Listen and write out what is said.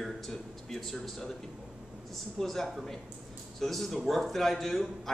To be of service to other people. It's as simple as that for me. So this is the work that I do.